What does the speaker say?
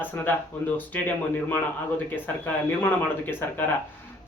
ಹಾಸನದ ಒಂದು ಸ್ಟೇಡಿಯಂ ನಿರ್ಮಾಣ ಆಗೋದಕ್ಕೆ ಸರ್ಕಾರ, ನಿರ್ಮಾಣ ಮಾಡೋದಕ್ಕೆ ಸರ್ಕಾರ.